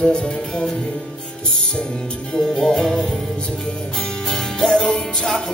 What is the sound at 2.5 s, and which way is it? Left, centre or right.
Music, centre.